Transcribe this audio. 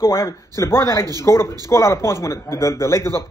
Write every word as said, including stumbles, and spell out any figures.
Score every. See, LeBron James like to score, the, score a lot of points when the, the, the Lakers up.